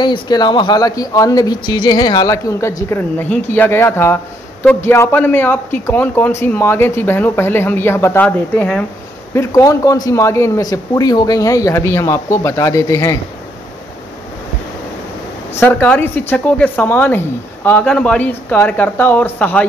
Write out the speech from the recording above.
इसके अलावा हालांकि अन्य भी चीज़ें हैं, हालांकि उनका जिक्र नहीं किया गया था। तो ज्ञापन में आपकी कौन कौन सी मांगें थी बहनों, पहले हम यह बता देते हैं, फिर कौन कौन सी मांगें इनमें से पूरी हो गई हैं यह भी हम आपको बता देते हैं। सरकारी शिक्षकों के समान ही आंगनबाड़ी कार्यकर्ता और